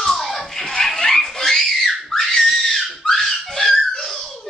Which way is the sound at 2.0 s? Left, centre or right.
Centre.